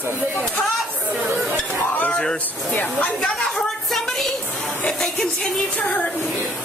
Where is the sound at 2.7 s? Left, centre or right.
Left.